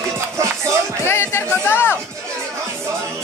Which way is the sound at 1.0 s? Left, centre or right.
Left.